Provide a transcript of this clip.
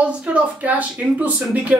Deposited of cash into syndicate.